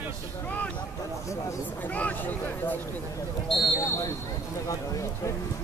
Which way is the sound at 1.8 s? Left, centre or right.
Left.